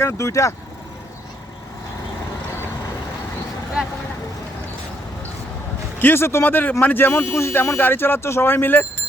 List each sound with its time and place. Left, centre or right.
0.0 s speech: left
6.0 s speech: left